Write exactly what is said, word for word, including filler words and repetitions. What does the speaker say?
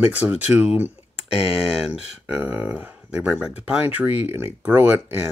Mix of the two, and uh, they bring back the pine tree and they grow it, and